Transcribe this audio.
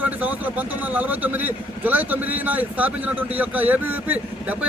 సంవత్సరం 1949 జూలై 9న స్థాపించినటువంటి ఈ యొక్క ఏబీవీపీ 70.